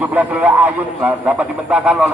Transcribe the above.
17 oleh Ayun dapat dimentahkan oleh.